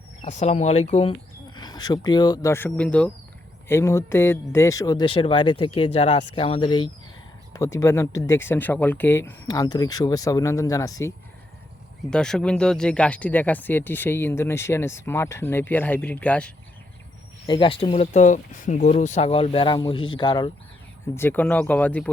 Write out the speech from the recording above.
আসসালামু আলাইকুম সুপ্রিয় দর্শকবৃন্দ, এই মুহূর্তে দেশ ও দেশের বাইরে থেকে যারা আজকে আমাদের এই প্রতিবেদনটি দেখছেন সকলকে আন্তরিক শুভেচ্ছা অভিনন্দন জানাচ্ছি। দর্শকবৃন্দ, যে গাছটি দেখাচ্ছি এটি সেই Indonesian smart Napier hybrid গাছ। এই গাছটি মূলত গরু, ছাগল, ভেড়া, মহিষ, গারল যে কোনো গবাদি।